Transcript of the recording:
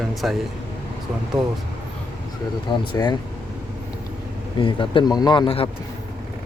รื่องใส่ ส่วนโต้ เสือสะท้อนแสง นี่ก็เป็นหมองนอนนะครับ